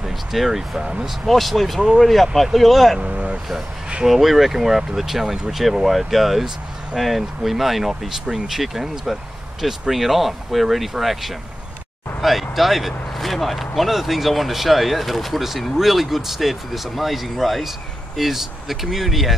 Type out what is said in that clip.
These dairy farmers. My sleeves are already up, mate. Look at that. Okay. Well, we reckon we're up to the challenge whichever way it goes, and we may not be spring chickens, but just bring it on. We're ready for action. Hey, David. Yeah, mate. One of the things I wanted to show you that'll put us in really good stead for this amazing race is the community